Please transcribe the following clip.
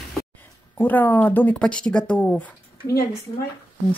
Ура, домик почти готов. Меня не снимай.